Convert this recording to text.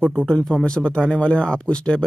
Total information बताने वाले हैं। आपको स्टेप।